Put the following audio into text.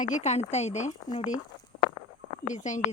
ಹಾಗೆ ಕಾಣ್ತಾ ಇದೆ ನೋಡಿ, ಡಿಸೈನ್.